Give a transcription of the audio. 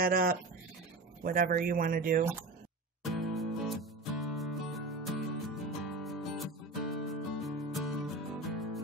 Up, whatever you want to do.